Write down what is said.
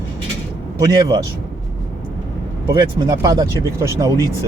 Ponieważ powiedzmy napada ciebie ktoś na ulicy.